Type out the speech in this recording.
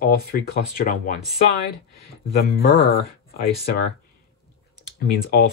All three clustered on one side. The mer isomer means all